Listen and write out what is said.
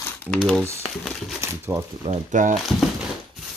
Wheels, we talked about that.